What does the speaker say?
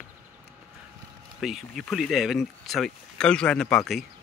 But you pull it there, and so it goes round the buggy.